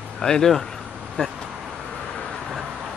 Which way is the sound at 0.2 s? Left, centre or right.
Centre.